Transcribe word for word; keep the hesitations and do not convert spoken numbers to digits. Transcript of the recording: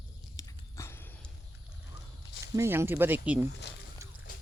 ไม่หยังที่บ่ได้กิน